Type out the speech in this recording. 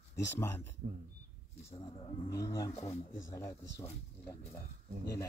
This month is another one, ngenye yankhona ezala this one elandelayo. Ela.